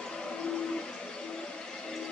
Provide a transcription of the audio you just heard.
(no speech)